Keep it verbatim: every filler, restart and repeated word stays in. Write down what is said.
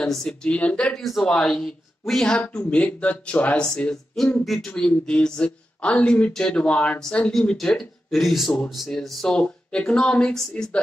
Density, and that is why we have to make the choices in between these unlimited wants and limited resources. So economics is the